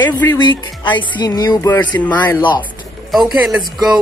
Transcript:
Every week I see new birds in my loft. Okay, let's go.